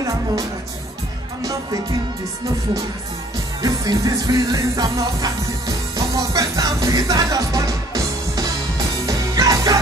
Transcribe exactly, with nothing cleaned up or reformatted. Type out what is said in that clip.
I'm not catching. I'm not faking this, no focusing. You see these feelings, I'm not catching. I'm on better feet, I just want.